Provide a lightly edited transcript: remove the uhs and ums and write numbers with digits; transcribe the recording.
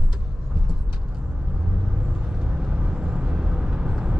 (no speech)